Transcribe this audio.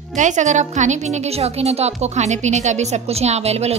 Guys अगर आप खाने पीने के शौकीन हैं तो आपको खाने पीने का भी सब कुछ यहाँ अवेलेबल हो।